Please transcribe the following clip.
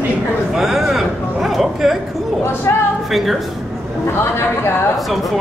Wow. Wow, okay, cool. Well, show. Fingers. Oh, there we go. Some form.